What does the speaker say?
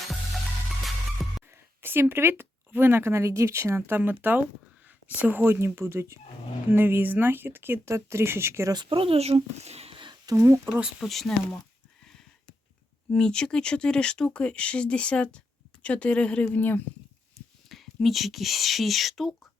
Всім привіт! Ви на каналі Дівчина та Метал. Сьогодні будуть нові знахідки та трішечки розпродажу, тому розпочнемо. Мічики 4 штуки 64 гривні. Мічики 6 штук.